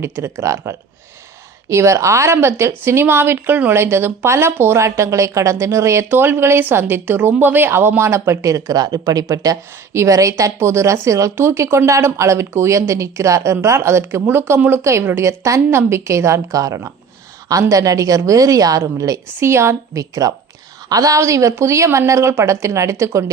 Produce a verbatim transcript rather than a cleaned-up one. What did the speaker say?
நடித்திருக்கிறார்கள். இவர் ஆரம்பத்தில் சினிமாவிற்குள் நுழைந்ததும் பல போராட்டங்களை கடந்து நிறைய தோல்விகளை சந்தித்து ரொம்பவே அவமானப்பட்டிருக்கிறார். இப்படிப்பட்ட இவரை தற்போது ரசிகர்கள் தூக்கி கொண்டாடும் அளவிற்கு உயர்ந்து நிற்கிறார் என்றால் அதற்கு முழுக்க முழுக்க இவருடைய தன்னம்பிக்கை தான் காரணம். அந்த நடிகர் வேறு யாரும் இல்லை, சியான் விக்ரம். அதாவது இவர் புதிய மன்னர்கள் படத்தில் நடித்து கொண்டு.